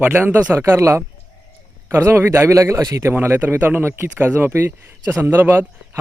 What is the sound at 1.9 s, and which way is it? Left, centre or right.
Speech, right.